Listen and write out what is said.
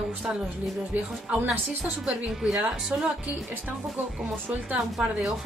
Gustan los libros viejos. Aún así está súper bien cuidada, solo aquí está un poco como suelta un par de hojas.